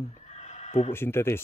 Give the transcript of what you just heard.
Pupuk sintetis.